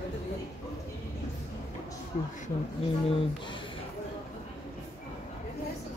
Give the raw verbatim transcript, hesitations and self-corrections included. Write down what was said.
Description image.